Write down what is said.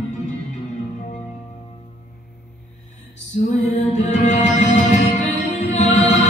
Soy.